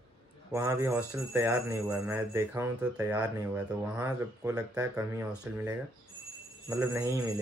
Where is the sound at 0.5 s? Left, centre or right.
Centre.